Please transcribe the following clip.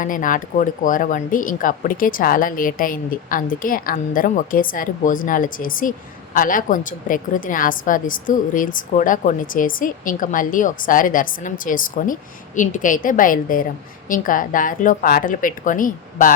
నాటుకోడి కూర వండి ఇంకా అప్పటికే చాలా లేట్ అయింది. అందుకే అందరం ఒకేసారి భోజనాలు చేసి అలా కొంచెం ప్రకృతిని ఆస్వాదిస్తూ రీల్స్ కూడా కొన్ని చేసి ఇంకా మళ్ళీ ఒకసారి దర్శనం చేసుకొని ఇంటికైతే బయలుదేరాం. ఇంకా దారిలో పాటలు పెట్టుకొని.